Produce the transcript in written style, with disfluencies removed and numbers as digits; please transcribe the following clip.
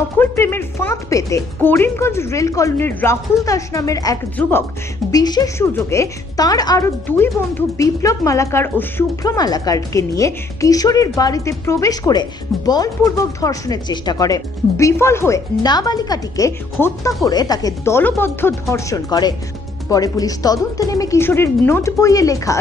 নকল প্রেমের ফাঁদ পেতে করিমগঞ্জ রেল কলোনির রাহুল দাস নামের এক যুবক বিশেষ সুযোগে তার আরো দুই বন্ধু বিপ্লব মালাকার ও শুভ্র মালাকারকে নিয়ে কিশোরীর বাড়িতে প্রবেশ করে বলপূর্বক ধর্ষণের চেষ্টা করে। বিফল হয়ে নাবালিকাটিকে হত্যা করে তাকে দলবদ্ধ ধর্ষণ করে। পরে পুলিশ তদন্তে নেমে কিশোরীর নোট বইয়ে লেখা